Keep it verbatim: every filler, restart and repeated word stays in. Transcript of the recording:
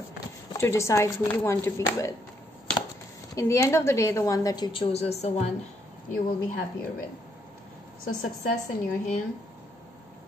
To decide who you want to be with. In the end of the day, the one that you choose is the one you will be happier with. So success in your hand.